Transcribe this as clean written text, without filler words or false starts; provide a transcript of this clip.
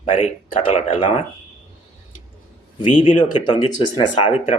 మరి కథలోకి వెళ్దామా? వీధిలోకి తొంగి చూసిన.